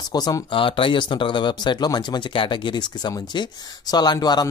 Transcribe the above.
కోసం ట్రై చేస్తుంటారు కదా వెబ్సైట్లో మంచి మంచి కేటగిరీస్కి సంబంధించి. సో అలాంటి వారందరూ.